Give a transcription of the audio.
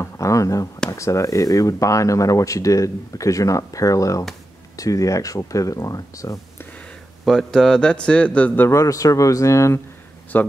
I don't know. Like I said, it would bind no matter what you did because you're not parallel to the actual pivot line. So, but that's it. The rudder servo's in. So I've